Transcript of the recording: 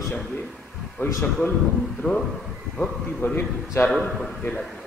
সঙ্গে ওই সকল মন্ত্র ভক্তি ভরে উচ্চারণ করিতে লাগিল।